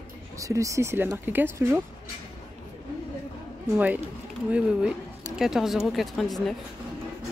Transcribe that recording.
Celui-ci, c'est la marque Guess toujours? Ouais, oui. 14,99 €.